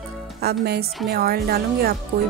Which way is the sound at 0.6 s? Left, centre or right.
Right.